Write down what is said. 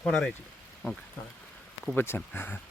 होणार याची. ओके, खूपच छान.